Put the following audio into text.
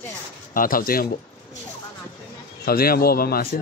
啊，头前也无，头前也无斑马线。